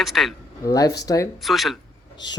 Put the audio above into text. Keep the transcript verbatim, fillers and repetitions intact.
Style. Life style. Social.